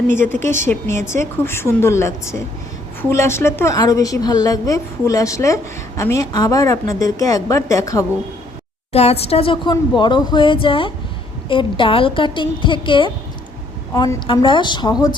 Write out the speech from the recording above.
নিজে থেকে শেপ নিয়েছে, খুব সুন্দর লাগছে। ফুল আসলে তো আরও বেশি ভাল লাগবে। ফুল আসলে আমি আবার আপনাদেরকে একবার দেখাবো। গাছটা যখন বড় হয়ে যায়, এর ডাল কাটিং থেকে আমরা সহজ।